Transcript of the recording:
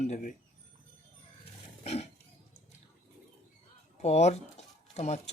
দেবে। পর তোমার।